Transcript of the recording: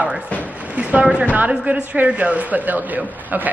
These flowers are not as good as Trader Joe's, but they'll do. Okay.